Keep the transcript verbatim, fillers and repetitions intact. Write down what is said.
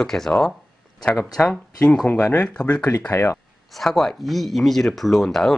계속해서 작업창 빈 공간을 더블 클릭하여 사과 이 이미지를 불러온 다음.